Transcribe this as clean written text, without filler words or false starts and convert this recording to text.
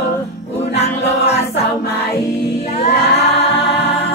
Unang loas au maila.